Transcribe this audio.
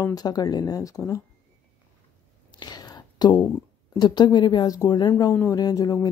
सा कर लेना है इसको ना। तो जब तक मेरे प्याज गोल्डन ब्राउन हो रहे हैं, जो लोग मेरे